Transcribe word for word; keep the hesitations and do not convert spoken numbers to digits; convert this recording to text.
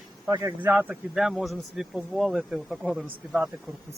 Так як взяток іде, можемо собі дозволити отако розкидати корпуси.